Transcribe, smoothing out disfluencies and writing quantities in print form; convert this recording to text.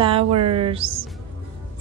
Flowers.